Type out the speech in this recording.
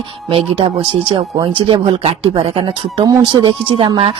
ମ୍ୟାଗିଟା ବସେଇଛି ଆଉ କଇଁଚିରେ ଭଲ କାଟିପାରେ, କାହିଁକିନା ଛୋଟ ମଣିଷ ଦେଖିଛି ତା ମା।